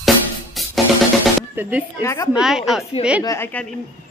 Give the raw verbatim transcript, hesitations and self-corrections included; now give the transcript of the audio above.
So this is my outfit. But I can.